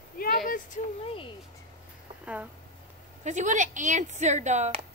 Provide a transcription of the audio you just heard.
Yeah, but it's too late. Oh. Because he wouldn't answer the.